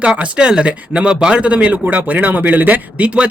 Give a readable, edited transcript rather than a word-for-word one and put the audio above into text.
ಅಷ್ಟೇ ಅಲ್ಲದೆ ನಮ್ಮ ಭಾರತದ ಮೇಲೂ ಕೂಡ ಪರಿಣಾಮ ಬೀಳಲಿದೆ. ದಿತ್ವಾ.